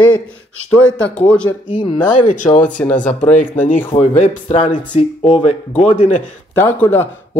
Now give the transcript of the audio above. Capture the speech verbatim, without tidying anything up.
Što je također i najveća ocjena za projekt na njihovoj web stranici ove godine, tako da.